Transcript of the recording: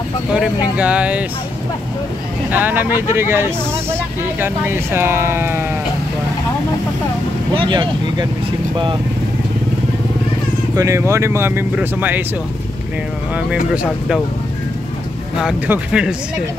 Good evening, guys. Naa mi diri, guys. Gikan mi sa bunyag, gikan mi simba. Kuno mo ni mga membro sa Mais oh. Kini mga membro sa Agdaw. Mga Agdaw girls.